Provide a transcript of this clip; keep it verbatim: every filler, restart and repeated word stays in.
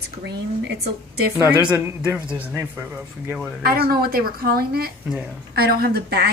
It's green. It's a different. No, there's a there's a name for it, but I forget what it is. I don't know what they were calling it. Yeah. I don't have the bag.